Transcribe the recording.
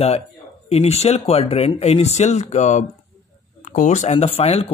The initial quadrant, initial course and the final